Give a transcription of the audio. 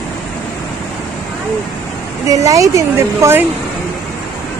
The light in the point.